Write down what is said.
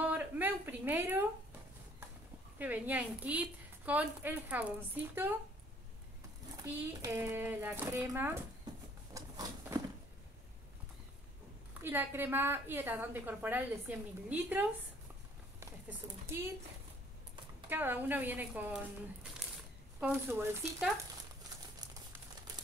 Meu Primeiro, que venía en kit con el jaboncito y la crema hidratante corporal de 100 mililitros. Este es un kit. Cada uno viene con su bolsita.